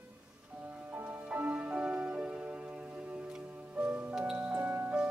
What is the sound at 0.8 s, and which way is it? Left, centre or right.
Music, right.